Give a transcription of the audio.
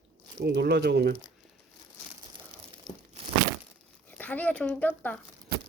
꾹 눌러줘, 그러면. 다리가 좀 꼈다.